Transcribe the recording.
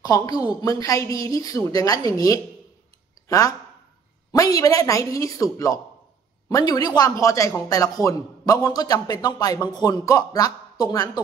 ของถูกเมืองไทยดีที่สุดอย่างนั้นอย่างนี้ ฮะ ไม่มีประเทศไหนดีที่สุดหรอก มันอยู่ที่ความพอใจของแต่ละคน บางคนก็จำเป็นต้องไป บางคนก็รักตรงนั้นตรง